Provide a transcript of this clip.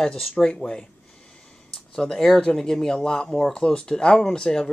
As a straightway. So the air is going to give me a lot more close to, I want to say